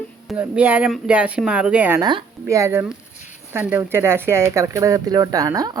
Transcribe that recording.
വ്യാഴം രാശി മാറുകയാണ്. വ്യാഴം തന്റെ ഉച്ചരാശിയായ കർക്കിടകത്തിലോട്ടാണ്.